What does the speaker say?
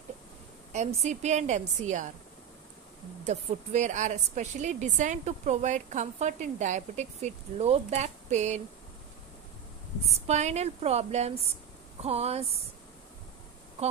MCP and MCR. The footwear are specially designed to provide comfort in diabetic feet, low back pain, spinal problems, cause.